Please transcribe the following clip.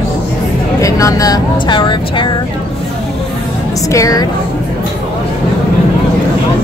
Getting on the Tower of Terror. Scared.